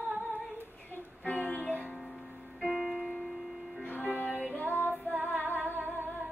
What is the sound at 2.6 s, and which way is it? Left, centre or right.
Music, centre.